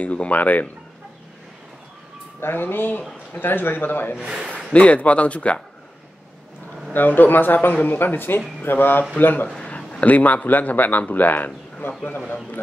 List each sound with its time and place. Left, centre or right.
0.0 s speech: left
2.4 s a man's voice: left
4.2 s a man's voice: centre
4.7 s speech: left
6.9 s a man's voice: left
9.7 s a sound: left
10.0 s speech: left
11.8 s a man's voice: left